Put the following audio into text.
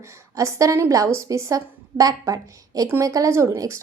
अस्तर आणि blouse पीसचा back part एकमेकाला जोडून एक्स्ट्रा.